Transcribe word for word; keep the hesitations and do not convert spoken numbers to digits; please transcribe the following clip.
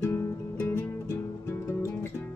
(no speech)